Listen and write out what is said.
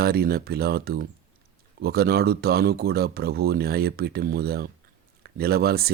పిలాతు ఒకనాడు తాను కూడా ప్రభువు న్యాయపీఠం మీద నిలవాల్సి.